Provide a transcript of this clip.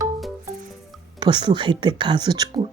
Послухайте казочку.